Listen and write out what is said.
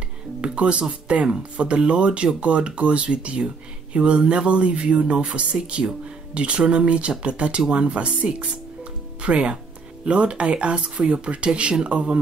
Because of them, for the Lord your God goes with you. He will never leave you nor forsake you. Deuteronomy chapter 31 verse 6. Prayer. Lord, I ask for your protection over